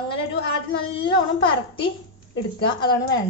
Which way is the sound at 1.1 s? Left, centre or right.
Centre.